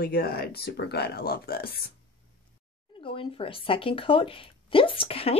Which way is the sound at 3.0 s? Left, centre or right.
Centre.